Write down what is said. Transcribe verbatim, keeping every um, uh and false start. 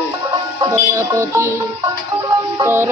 দয়াপতি।